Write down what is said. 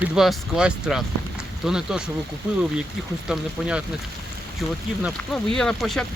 Під вас скласть трактор. То не то, що ви купили в якихось там непонятних чуваків. Ну, є на площадках.